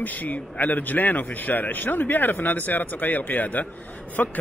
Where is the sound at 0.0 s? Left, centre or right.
Left.